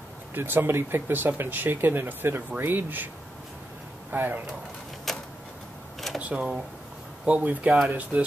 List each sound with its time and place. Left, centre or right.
0.3 s speech: right
4.1 s speech: right
5.1 s a sound: centre
6.1 s speech: centre